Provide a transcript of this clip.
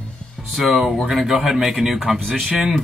So we're gonna go ahead and make a new composition.